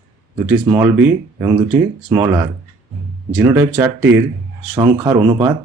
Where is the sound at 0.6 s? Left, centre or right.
Centre.